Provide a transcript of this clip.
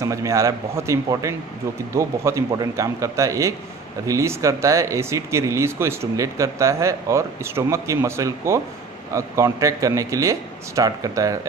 समझ में आ रहा है, बहुत इंपॉर्टेंट, जो कि दो बहुत इंपॉर्टेंट काम करता है। एक रिलीज़ करता है, एसिड की रिलीज़ को स्टिमुलेट करता है और स्टोमक की मसल को कॉन्ट्रैक्ट करने के लिए स्टार्ट करता है।